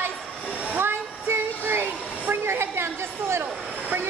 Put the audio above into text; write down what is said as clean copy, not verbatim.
1, 2, 3. Bring your head down just a little. Bring your